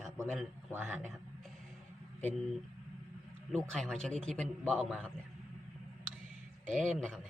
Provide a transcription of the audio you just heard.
ครับบ่แม่นหัวอาหารนะครับ เป็น ลูกไข่หอยเชอรี่ที่เพิ่นเบาะออกมาครับเนี่ย เต็มเลยครับเนี่ย